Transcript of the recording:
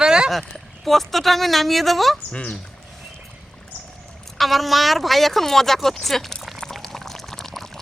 এবারে পোস্তটা আমি নামিয়ে দেবো। আমার মা আর ভাই এখন মজা করছে।